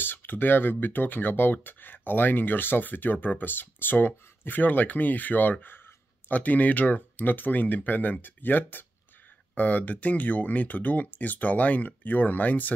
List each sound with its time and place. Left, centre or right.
0.0 s speech: left